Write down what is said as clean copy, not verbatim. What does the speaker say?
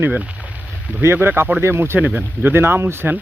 নেবেন, ধুয়ে করে কাপড় দিয়ে মুছে নেবেন। যদি না মুছছেন।